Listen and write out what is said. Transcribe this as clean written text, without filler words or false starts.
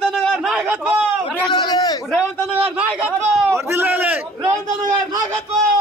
అన్న గారి నాయకత్వం, రేవంత్ అన్న గారి నాయకత్వం, రేవంత్ అన్న గారి నాయకత్వం.